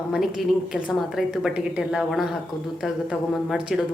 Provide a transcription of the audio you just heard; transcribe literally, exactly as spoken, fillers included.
ಮನೆ ಕ್ಲೀನಿಂಗ್ ಕೆಲಸ ಮಾತ್ರ ಇತ್ತು. ಬಟ್ಟೆ ಗಿಟ್ಟೆ ಎಲ್ಲ ಒಣ ಹಾಕೋದು, ತಗ ತಗೊಂಬಂದು ಮಡ್ಚಿಡೋದು.